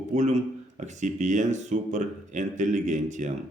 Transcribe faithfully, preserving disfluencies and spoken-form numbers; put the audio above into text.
Populum accipiens super intelligentiam.